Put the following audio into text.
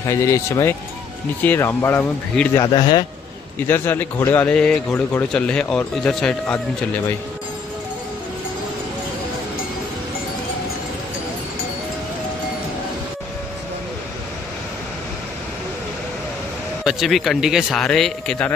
दिखाई दे रही है इस समय। नीचे रामबाड़ा में भीड़ ज़्यादा है, इधर से वाले घोड़े वाले घोड़े घोड़े चल रहे हैं और इधर साइड आदमी चल रहे हैं भाई। बच्चे भी कंडी के सहारे केदारनाथ।